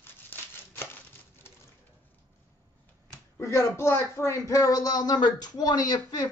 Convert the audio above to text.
We've got a black frame parallel number 20 of 50.